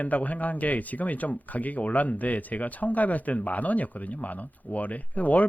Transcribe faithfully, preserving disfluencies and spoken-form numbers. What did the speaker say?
된다고 생각한 게 지금이 좀 가격이 올랐는데 제가 처음 가입할 때는 만 원이었거든요. 만 원 월에. 그래서 월.